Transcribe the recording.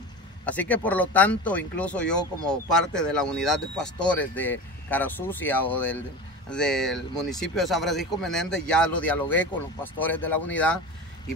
Así que por lo tanto, incluso yo como parte de la unidad de pastores de Cara Sucia o del municipio de San Francisco Menéndez, ya lo dialogué con los pastores de la unidad y